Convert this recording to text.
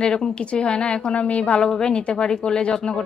এরকম কিছুই হয় না। এখন আমি ভালোভাবে নিতে পারি, কোলে যত্ন করতে।